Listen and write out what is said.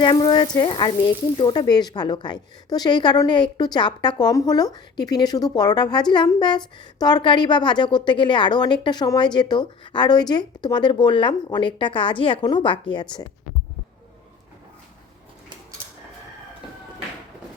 Jam রয়েছে, আর মেয়ে কিন্তু ওটা বেশ ভালো খায়, তো সেই কারণে একটু চাপটা কম হলো। টিফিনে শুধু পরোটা ভাজলাম, ব্যাস। তরকারি বা ভাজা করতে গেলে আরও অনেকটা সময় যেত। আর ওই যে তোমাদের বললাম অনেকটা কাজই এখনও বাকি আছে।